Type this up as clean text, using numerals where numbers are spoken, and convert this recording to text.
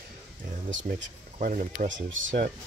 And this makes quite an impressive set.